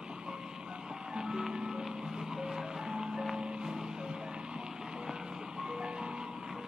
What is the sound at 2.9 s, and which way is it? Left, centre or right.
Music, right.